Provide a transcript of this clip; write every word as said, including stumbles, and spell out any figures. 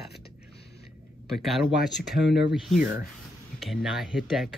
But gotta watch the cone over here. You cannot hit that